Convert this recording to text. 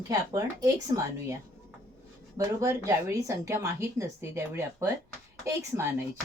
संख्या आपण एक्स मानूया, बरोबर? ज्यावेळी संख्या माहीत नसते त्यावेळी आपण एक्स मानायची.